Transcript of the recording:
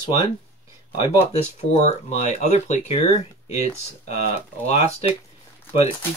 This one, I bought this for my other plate carrier. It's elastic, but it